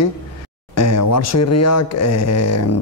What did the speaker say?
Oarso Irriak.